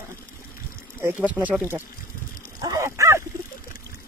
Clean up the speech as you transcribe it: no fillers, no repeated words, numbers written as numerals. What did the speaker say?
Aquí vas a poner, se va a pinchar.